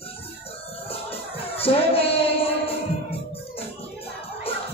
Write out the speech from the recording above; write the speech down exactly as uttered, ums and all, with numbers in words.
Service.